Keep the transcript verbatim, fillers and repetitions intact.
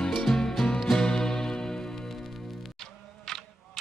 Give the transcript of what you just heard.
(no speech)